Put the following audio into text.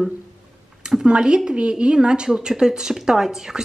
в молитве и начал что-то шептать. Я говорю,